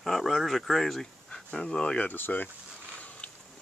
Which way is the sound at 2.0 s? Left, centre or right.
Left.